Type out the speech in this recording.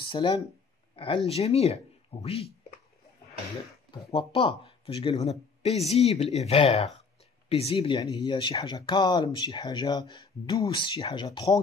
السلام على الجميع. Oui, pourquoi pas. فاش قالوا هنا paisible et vert، paisible يعني هي شي حاجة calme، شي حاجة douce، شي حاجة.